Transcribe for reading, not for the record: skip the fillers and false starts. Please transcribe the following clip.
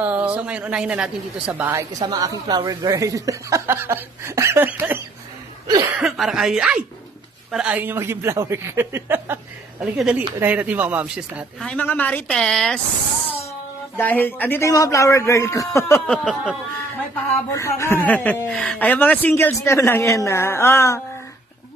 So ngayon, unahin na natin dito sa bahay kasama ang aking flower girl. Parang ayaw, ay! Parang ayaw niyo maging flower girl. Halika, dali. Unahin natin yung mga momshies natin. Hi mga Marites! Dahil, andito yung mga flower girl ko. May pahabol pa nga eh. Ay, mga single step lang yan, ah.